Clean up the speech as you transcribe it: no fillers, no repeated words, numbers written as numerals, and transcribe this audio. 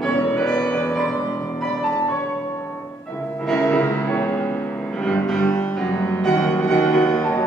(no speech)